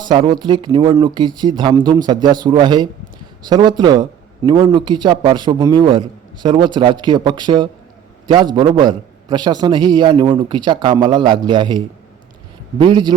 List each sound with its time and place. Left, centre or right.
0.0 s a man's voice: centre
12.8 s a man's voice: centre